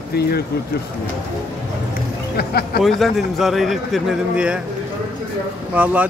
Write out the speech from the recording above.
Gittiğin yeri kurutuyorsun ya. O yüzden dedim zarar ettirmedim diye. Vallahi.